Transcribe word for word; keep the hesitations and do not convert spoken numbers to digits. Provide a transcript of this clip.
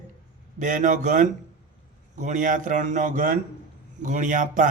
બેનો ઘન ગુણ્યા ત્રણનો ઘન ગુણ્યા પાંચ.